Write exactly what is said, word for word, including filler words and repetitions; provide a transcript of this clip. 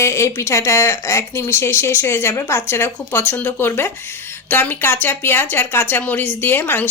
এই পিঠাটা এক নিমিষেই শেষ হয়ে যাবে, বাচ্চারা খুব পছন্দ করবে। তো আমি কাঁচা পেঁয়াজ আর কাঁচা মরিচ দিয়ে মাংস।